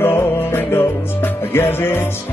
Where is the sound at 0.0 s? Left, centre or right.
Left.